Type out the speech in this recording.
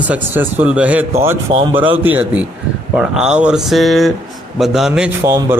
Successful રહે તો જ ફોર્મ ભરાવતી હતી, પણ આ વર્ષે બધાને જ ફોર્મ.